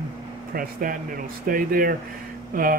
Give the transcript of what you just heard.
Press that and it'll stay there.